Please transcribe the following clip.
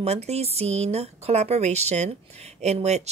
Monthly zine collaboration in which